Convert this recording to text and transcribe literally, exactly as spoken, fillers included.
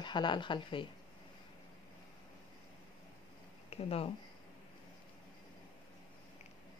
الحلقة الخلفية كده اهو.